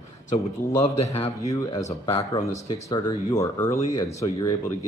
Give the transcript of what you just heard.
So would love to have you as a backer on this Kickstarter. You are early, and so you're able to get